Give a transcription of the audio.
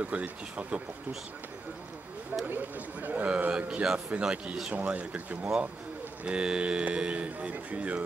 Le collectif Un Toit pour tous, qui a fait une réquisition là il y a quelques mois, et puis.